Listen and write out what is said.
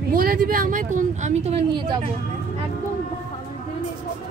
বলে দিবে আমায় কোন, আমি তোমায় নিয়ে যাব একদম।